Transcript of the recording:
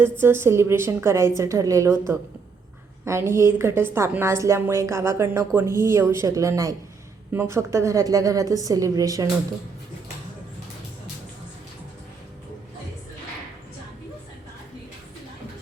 Celebration करायचं ठरलेलं होतं आणि हे घटस्थापना असल्यामुळे गावाकडनं कोणीही येऊ शकलं नाही. मग फक्त घरातल्या घरातच सेलिब्रेशन होतं.